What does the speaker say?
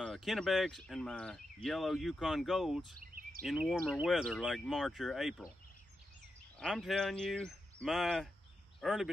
Kennebecs and my yellow Yukon Golds in warmer weather like March or April. I'm telling you, my early